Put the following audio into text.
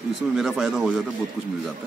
तो इसमें मेरा फ़ायदा हो जाता है, बहुत कुछ मिल जाता है।